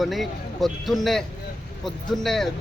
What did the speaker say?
పొద్దున్నే పొద్దున్నే.